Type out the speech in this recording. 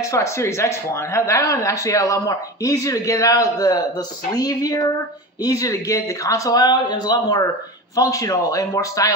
Xbox Series X one. That one actually had a lot more easier to get out of the sleeve here, easier to get the console out. It was a lot more functional and more stylish.